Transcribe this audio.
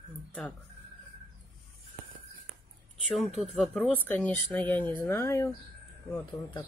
Так. В чем тут вопрос, конечно, я не знаю. Вот он так.